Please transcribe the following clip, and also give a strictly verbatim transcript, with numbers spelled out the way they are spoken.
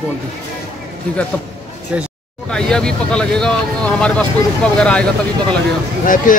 Quality ठीक है। तब रिपोर्ट आई है, अभी पता लगेगा, हमारे पास कोई रुक्का वगैरह आएगा तभी पता लगेगा।